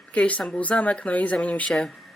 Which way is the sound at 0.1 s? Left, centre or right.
Left.